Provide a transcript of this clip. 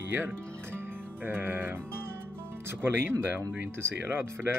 Så kolla in det om du är intresserad, för det